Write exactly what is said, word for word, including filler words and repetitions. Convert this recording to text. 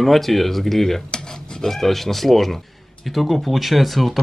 Снимать ее с гриля достаточно сложно. Итого получается вот